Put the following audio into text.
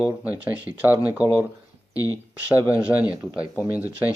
Najczęściej czarny kolor i przewężenie tutaj pomiędzy częścią.